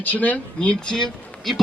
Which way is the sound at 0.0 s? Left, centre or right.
Left.